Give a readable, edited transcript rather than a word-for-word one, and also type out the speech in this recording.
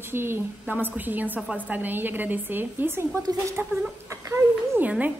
Dar umas curtidinhas na sua foto do Instagram e agradecer. Isso, enquanto isso a gente tá fazendo a carninha, né?